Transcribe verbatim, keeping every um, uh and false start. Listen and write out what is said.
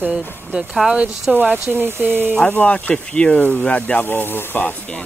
To the college to watch anything? I've watched a few Red Devil lacrosse games.